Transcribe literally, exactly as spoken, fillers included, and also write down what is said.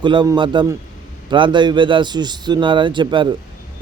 కులం, మతం, ప్రాంత విభేదాలు సృష్టిస్తున్నారని చెప్పారు.